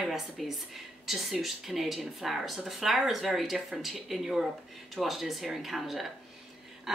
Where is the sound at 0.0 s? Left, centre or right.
Centre.